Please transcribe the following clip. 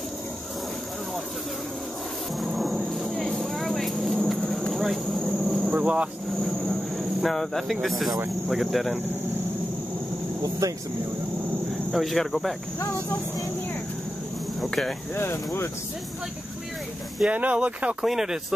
I don't know what I said there. Shit, where are we? Right. We're lost. No, I think this is like a dead end. Well, thanks, Amelia. No, we just got to go back. No, let's all stand here. Okay. Yeah, in the woods. This is like a clearing. Yeah, no, look how clean it is.